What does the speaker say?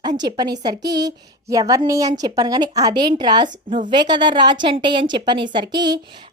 అని చెప్పనేసరికి ఎవరిని అని చెప్పాను కానీ అదేంటి రాజ్, నువ్వే కదా రాజ్ అంటే అని చెప్పనేసరికి.